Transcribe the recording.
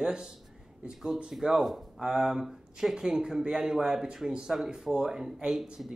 Is good to go. Chicken can be anywhere between 74 and 80